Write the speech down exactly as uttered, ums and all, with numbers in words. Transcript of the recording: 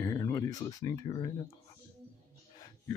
Hearing what he's listening to right now? You